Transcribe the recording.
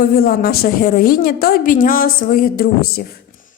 Відповіла наша героїня та обійняла своїх друзів.